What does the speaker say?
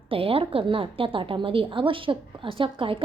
तयार करणार त्या ताटामध्ये आवश्यक अशा काय काय.